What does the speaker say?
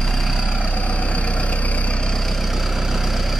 (no speech)